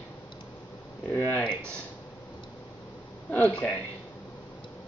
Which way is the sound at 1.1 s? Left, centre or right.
Left.